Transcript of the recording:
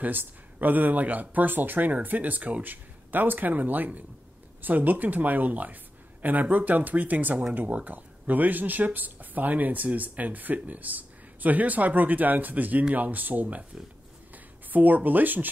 Rather than like a personal trainer and fitness coach, that was kind of enlightening. So I looked into my own life and I broke down three things I wanted to work on: relationships, finances, and fitness. So here's how I broke it down into the Yin Yang Soul method. For relationships,